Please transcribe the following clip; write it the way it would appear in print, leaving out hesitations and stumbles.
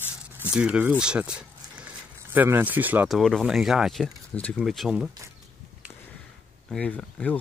Dure wielset permanent vies laten worden van één gaatje. Dat is natuurlijk een beetje zonde. Nog even heel